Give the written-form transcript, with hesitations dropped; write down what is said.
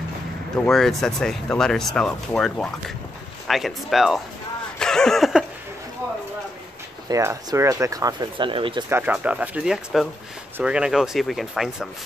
The words that say, the letters spell out boardwalk. I can spell. Yeah, so we're at the conference center. We just got dropped off after the expo. So we're gonna go see if we can find some